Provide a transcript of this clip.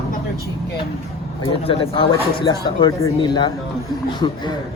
Butter chicken. Ayan dyan, nag-away po sila sa order nila.